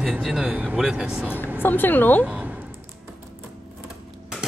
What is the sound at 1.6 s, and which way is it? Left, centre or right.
Speech, left.